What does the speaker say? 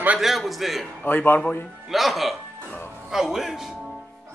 My dad was there. Oh, he bought them for you? Nah. I wish.